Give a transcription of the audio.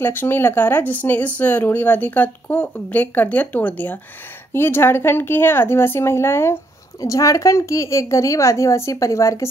लक्ष्मी लकारा, जिसने इस रूढ़िवादी का को ब्रेक कर दिया, तोड़ दिया। ये झारखंड की है, आदिवासी महिला है। झारखंड की एक गरीब आदिवासी परिवार की।